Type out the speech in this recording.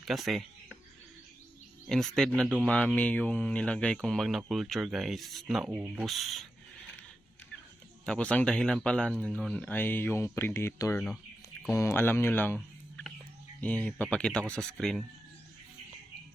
Kasi instead na dumami yung nilagay kong magnaculture guys, naubos. Tapos ang dahilan pala nun ay yung predator, no. Kung alam nyo lang, ipapakita ko sa screen.